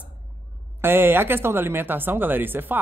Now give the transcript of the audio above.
A questão da alimentação, galera, isso é fácil.